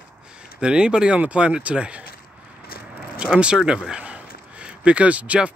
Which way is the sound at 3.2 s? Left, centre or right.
Right.